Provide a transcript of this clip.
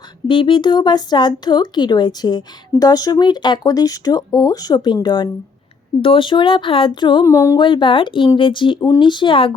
বিবিধ বা শ্রাদ্ধ কী রয়েছে? দশমীর একদিষ্ট ও সপিণ্ডন। 2রা ভাদ্র মঙ্গলবার, ইংরেজি 19শে আগস্ট।